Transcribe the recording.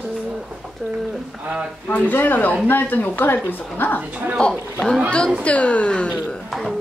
아, 유정이가 왜 없나 했더니 옷 갈아입고 있었구나. 문뚠뚜.